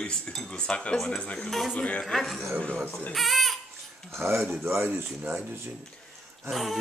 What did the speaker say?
Го сака, ама не знае како да го реагира. Добро, се. Ајде, доаѓај, сине, ајде, сине. Ајде.